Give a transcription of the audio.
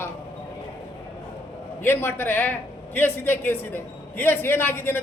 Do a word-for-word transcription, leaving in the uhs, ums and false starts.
ಏನು ಮಾಡ್ತಾರೆ? ಕೇಸ್ ಇದೆ, ಕೇಸ್ ಇದೆ, ಕೇಸ್ ಏನಾಗಿದೆ.